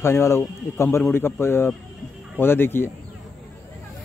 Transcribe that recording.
खाने वाला हूँ। ये कंबर मुड़ी का पौधा देखिए।